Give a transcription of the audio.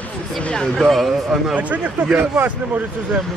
Земля. Да, она. А чого ніхто крім вас не може цю землю?